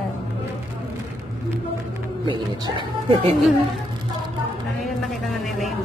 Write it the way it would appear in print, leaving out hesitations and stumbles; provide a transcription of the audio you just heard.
Mainit siya. Nakita na nila yung